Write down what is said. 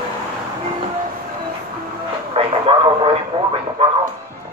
24, 24, 24.